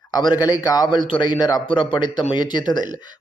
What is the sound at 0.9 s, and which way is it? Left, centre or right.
Speech, left.